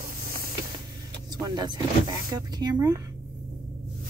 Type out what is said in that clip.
This one does have a backup camera.